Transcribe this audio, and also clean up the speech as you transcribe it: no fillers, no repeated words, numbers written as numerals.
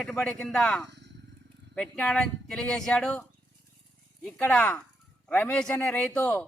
పెట్టుబడి కింద పెట్టినాడని తెలియజేశాడు. ఇక్కడ రమేష్ అనే రైతు.